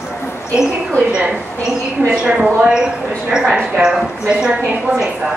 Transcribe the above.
In conclusion, thank you, Commissioner Malloy, Commissioner Frenchko, Commissioner Cantalamessa,